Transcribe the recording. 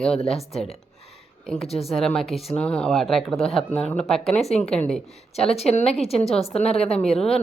వదిలేస్తాడు. ఇంక చూసారా మా కిచెన్ వాటర్ ఎక్కడ దోసేస్తున్నారు అనుకుంటే పక్కనే సింక్ అండి. చాలా చిన్న కిచెన్ చూస్తున్నారు కదా మీరు.